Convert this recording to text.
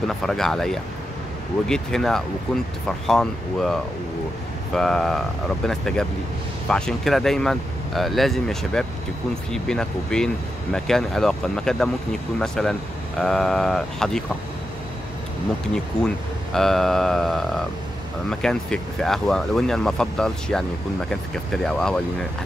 فرجها عليا، وجيت هنا وكنت فرحان فربنا استجاب لي. فعشان كده دايما لازم يا شباب تكون في بينك وبين مكان علاقة. المكان ده ممكن يكون مثلا حديقة، ممكن يكون مكان في قهوة، لو اني أنا ما افضلش يعني يكون مكان في كافتيريا أو قهوة، لأن.